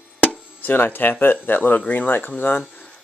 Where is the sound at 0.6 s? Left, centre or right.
Left.